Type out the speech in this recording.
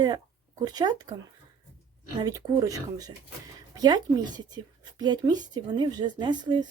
Курчаткам, навіть курочкам вже 5 місяців. В 5 місяців вони вже знесли.